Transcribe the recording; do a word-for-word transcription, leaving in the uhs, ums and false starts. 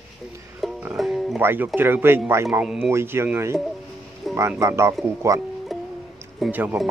វាយយប់ជ្រៅពេកវាយម៉ោងមួយជាងហើយបានបានដល់គូគាត់អញ្ចឹង។